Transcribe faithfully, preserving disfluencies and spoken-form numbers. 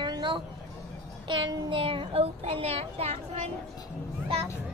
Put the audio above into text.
And they're open at that time. Stuff.